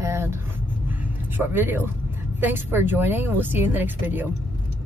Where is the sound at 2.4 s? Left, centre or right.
Centre.